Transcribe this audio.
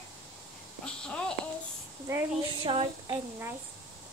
My hair is very sharp and nice.